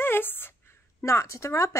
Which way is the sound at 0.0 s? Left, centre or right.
Left.